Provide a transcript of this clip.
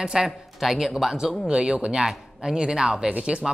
Em xem trải nghiệm của bạn Dũng, người yêu của Nhài như thế nào về cái chiếc smartphone.